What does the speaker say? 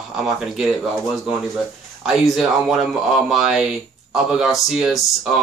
I'm not gonna get it, but I was going to. But I use it on one of my Abu Garcia's.